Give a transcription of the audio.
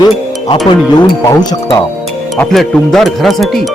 आपण येऊन पाहू शकता. आपल्या टुमदार घरासाठी.